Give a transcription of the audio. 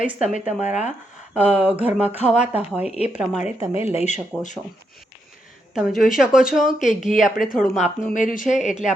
તમે તમારા ઘરમાં ખવાતા હોય એ પ્રમાણે તમે લઈ શકો છો. તમે જોઈ શકો છો કે ઘી આપણે થોડું માપનું ઉમેર્યું છે, એટલે.